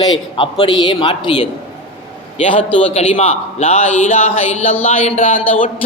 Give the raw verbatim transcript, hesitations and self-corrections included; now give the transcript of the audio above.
அப்படியே மாற்றியது. ஏகத்துவ கலிமா லா இலாஹ இல்லல்லா என்ற அந்த ஒற்றை.